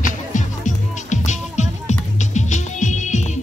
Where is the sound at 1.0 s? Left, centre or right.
Left.